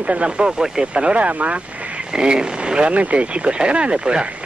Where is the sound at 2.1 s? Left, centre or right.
Centre.